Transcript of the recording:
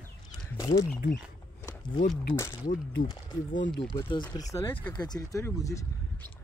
Вот дуб, вот дуб, вот дуб и вон дуб. Это, представляете, какая территория будет здесь?